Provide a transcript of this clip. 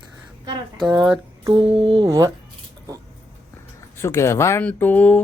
કરો. તો ટુ, શું કહેવાય, 1 2.